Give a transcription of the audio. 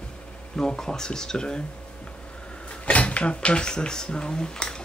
No classes today. I press this now.